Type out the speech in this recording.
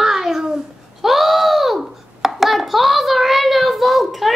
My home. Home! My paws are in a volcano.